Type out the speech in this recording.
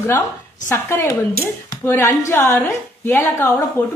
Gram சர்க்கரையை வந்து ஒரு 5-6 ஏலக்காவோட போட்டு.